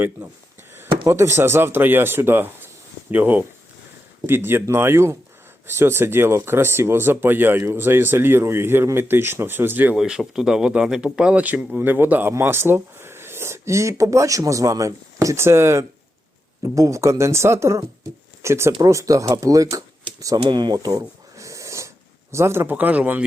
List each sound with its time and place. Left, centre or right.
1.0 s speech: right
9.9 s speech: centre; by 20.4 s right
20.4 s a sound: right
22.3 s speech: right; by 23.2 s centre